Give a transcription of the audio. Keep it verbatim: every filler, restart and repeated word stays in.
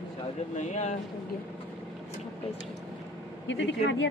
शायद नहीं आया। हो गया। ये तो दिखा दिया।